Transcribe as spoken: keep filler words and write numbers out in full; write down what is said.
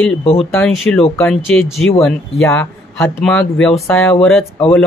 बहुतांशी लोकांचे जीवन या हातमाग व्यवसायावरच अवलंबून.